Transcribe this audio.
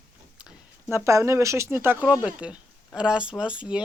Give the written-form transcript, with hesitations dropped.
Напевне, ви щось не так робите, раз у вас є.